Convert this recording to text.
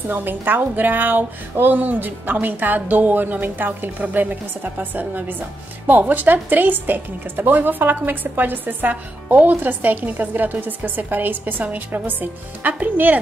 Não aumentar o grau, ou não aumentar a dor, não aumentar aquele problema que você está passando na visão. Bom, vou te dar três técnicas, tá bom? Eu vou falar como é que você pode acessar outras técnicas gratuitas que eu separei especialmente para você. A primeira